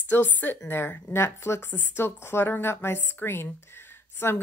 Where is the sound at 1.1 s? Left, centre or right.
Left.